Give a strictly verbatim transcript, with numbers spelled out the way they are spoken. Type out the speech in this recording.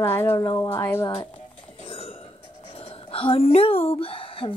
I don't know why, but a noob.